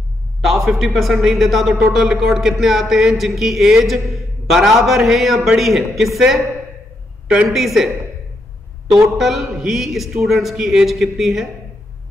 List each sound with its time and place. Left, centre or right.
0.5 s speech: centre
7.4 s speech: centre
8.9 s speech: centre